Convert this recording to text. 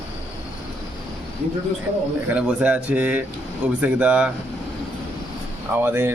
Introduce করো। এখানে বসে আছে অভিষেক দা, আমাদের।